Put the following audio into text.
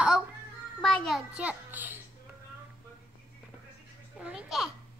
By the church.